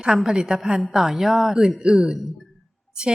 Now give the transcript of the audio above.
ทำผลิตภัณฑ์ต่อยอดอื่น ๆ